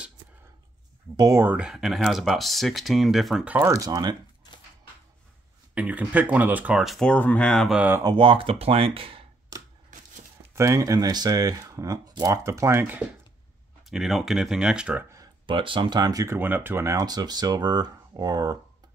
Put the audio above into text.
Board, and it has about 16 different cards on it. And you can pick one of those cards. 4 of them have a walk the plank thing, and they say, well, walk the plank, and you don't get anything extra. But sometimes you could win up to an ounce of silver or